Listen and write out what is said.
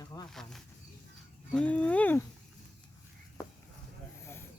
เขามาก่อน